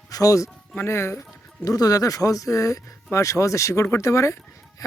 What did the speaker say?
সহজ মানে দ্রুত যাতে সহজে বা সহজে শিকড় করতে পারে।